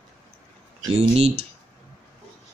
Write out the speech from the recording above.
You need.